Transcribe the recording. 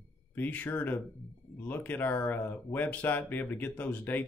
Be sure to look at our website, be able to get those dates.